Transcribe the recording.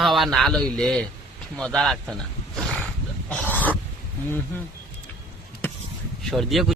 হাওয়া না লইলে মজা লাগতো না। সর্দিও।